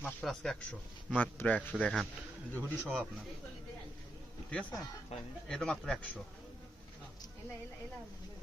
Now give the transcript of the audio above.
মাত্র আজকে 100। মাত্র 100 দেখান। যে হুডি সহ আপনার, ঠিক আছে? এটা মাত্র 100।